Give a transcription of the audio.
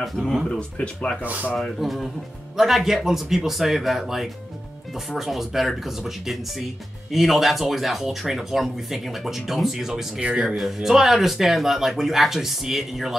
Afternoon, but it was pitch black outside. Like, I get when some people say that, like, the first one was better because of what you didn't see. You know, that's always that whole train of horror movie thinking, like, what you don't see is always scarier. Yeah. So I understand that, like, when you actually see it and you're